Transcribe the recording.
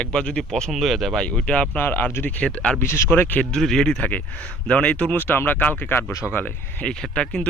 একবার যদি পছন্দ হয়ে যায় ভাই, ওইটা আপনার আর যদি ক্ষেত, আর বিশেষ করে ক্ষেত যদি রেডি থাকে, যেমন এই তরমুজটা আমরা কালকে কাটবো সকালে, এই ক্ষেতটা কিন্তু।